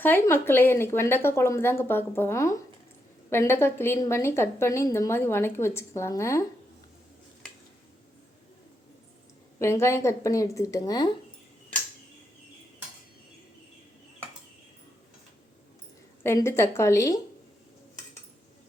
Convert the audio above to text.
Hi மக்களே, இன்றைக்கி வெண்டைக்காய் குழம்பு தாங்க பார்க்க போகிறோம். வெண்டைக்காய் க்ளீன் பண்ணி கட் பண்ணி இந்த மாதிரி வணக்கி வச்சுக்கலாங்க. வெங்காயம் கட் பண்ணி எடுத்துக்கிட்டேங்க. 2 தக்காளி.